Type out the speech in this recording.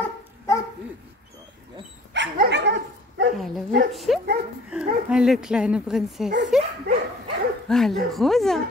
Hallo Hübsche. Hallo kleine Prinzessin. Hallo Rosa.